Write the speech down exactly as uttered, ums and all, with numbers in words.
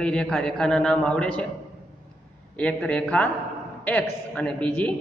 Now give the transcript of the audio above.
રેખા? રેખાના નામ આવડે છે? એક રેખા એક્સ અને બીજી.